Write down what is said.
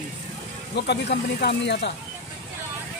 वो कभी कंपनी काम नहीं जाता।